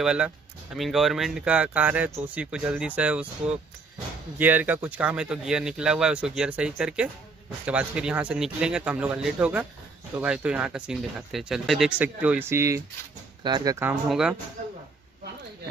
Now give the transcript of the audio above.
वाला, I mean government का car है, तो उसी को जल्दी से उसको गियर का कुछ काम है तो गियर निकला हुआ है, उसको गियर सही करके उसके बाद फिर यहाँ से निकलेंगे, तो हम लोग का लेट होगा। तो भाई तो यहाँ का सीन दिखाते हैं, चलिए देख सकते हो इसी कार का काम होगा।